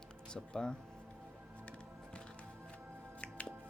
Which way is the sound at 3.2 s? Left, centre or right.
Left.